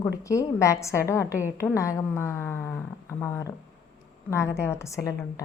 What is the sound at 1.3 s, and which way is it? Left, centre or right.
Speech, centre.